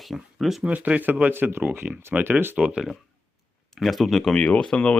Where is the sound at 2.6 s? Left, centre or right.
Centre.